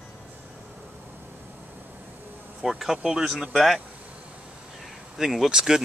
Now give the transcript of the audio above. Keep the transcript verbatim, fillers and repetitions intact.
Four cup holders in the back. Everything looks good.